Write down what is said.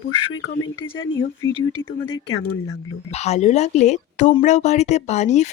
অবশ্যই কমেন্টে জানিও ভিডিওটি তোমাদের কেমন লাগলো। ভালো লাগলে তোমরাও বাড়িতে বানিয়ে।